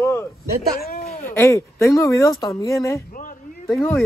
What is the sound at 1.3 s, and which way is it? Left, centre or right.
Speech, centre.